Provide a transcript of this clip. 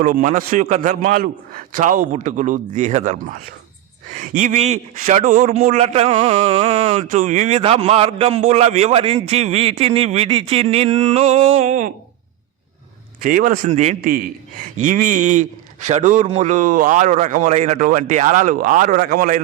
మనస్సు యొక్క ధర్మాలు, చావు పుట్టుకలు దేహధర్మాలు. ఇవి షడూర్ములటంచు వివిధ మార్గంబుల వివరించి వీటిని విడిచి నిన్ను చేయవలసింది ఏంటి? ఇవి షడూర్ములు, 6 రకములైనటువంటి అలలు, 6 రకములైన.